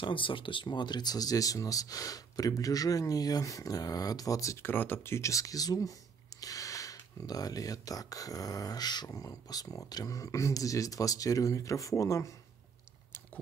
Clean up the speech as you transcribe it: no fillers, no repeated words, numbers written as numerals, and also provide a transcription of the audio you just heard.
Сенсор, то есть матрица. Здесь у нас приближение, 20 крат оптический зум. Далее, так, что мы посмотрим. Здесь два стереомикрофона.